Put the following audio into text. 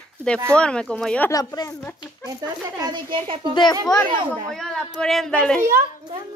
Deforme como yo la prenda. Entonces cada quien que ponga Deforme como yo la prenda.